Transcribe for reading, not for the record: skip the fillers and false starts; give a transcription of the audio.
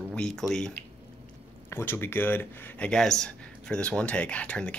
Weekly, which will be good. Hey guys, for this one take, I turned the